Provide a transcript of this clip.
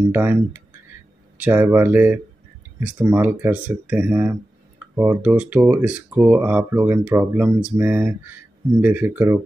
Time चाय वाले इस्तेमाल कर सकते हैं। और दोस्तों, इसको आप लोग इन प्रॉब्लम्स में बेफिक्र हो।